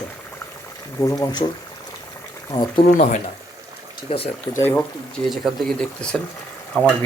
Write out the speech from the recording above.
গরুর মাংসর তুলনা হয় না, ঠিক আছে। তো যাই হোক, যে যেখান থেকে দেখতেছেন আমার।